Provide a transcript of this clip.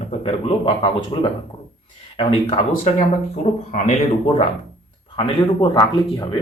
পেপারগুলো বা কাগজগুলো ব্যবহার করব। এখন এই কাগজটাকে আমরা কী করবো, ফানেলের উপর রাখবো। ফানেলের উপর রাখলে কী হবে?